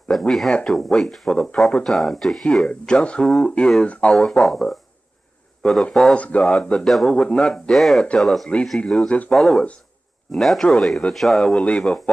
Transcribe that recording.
That we had to wait for the proper time to hear just who is our Father. For the false god, the devil, would not dare tell us lest he lose his followers. Naturally, the child will leave a